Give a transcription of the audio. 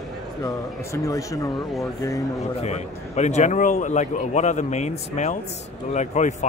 A simulation or a game or whatever. Okay. But in general, like, what are the main smells? Like probably